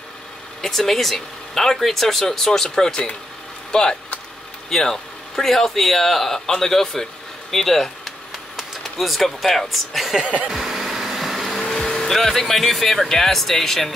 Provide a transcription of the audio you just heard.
It's amazing. Not a great source of protein, but, you know, pretty healthy on-the-go food. Need to lose a couple pounds. You know, I think my new favorite gas station